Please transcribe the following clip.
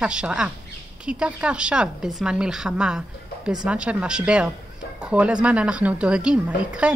השראה, כי דווקא עכשיו, בזמן מלחמה, בזמן של משבר, כל הזמן אנחנו דואגים מה יקרה.